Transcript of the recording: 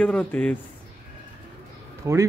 थोड़ा तेज थोड़ी।